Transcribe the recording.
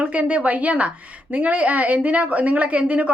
നിങ്ങൾക്ക് എന്തേ വയ്യെന്നാ? നിങ്ങളൊക്കെ എന്തിനു?